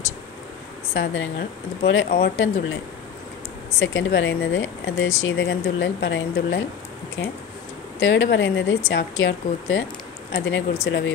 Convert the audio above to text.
സാധനങ്ങൾ. അതുപോലെ ഓട്ടം തുള്ളൽ സെക്കൻഡ് പറയുന്നത്, അത് ശീതകൻ തുള്ളൽ, പറയൻ തുള്ളൽ. ഓക്കെ. തേർഡ് പറയുന്നത് ചാക്യാർ കൂത്ത്, അതിനെക്കുറിച്ചുള്ള.